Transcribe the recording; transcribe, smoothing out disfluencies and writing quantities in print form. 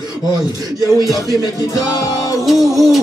Oh, yeah, we have to make it out.